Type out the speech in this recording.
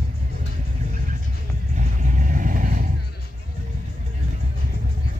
(no speech)